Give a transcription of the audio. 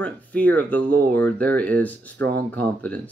Fear of the Lord, there is strong confidence.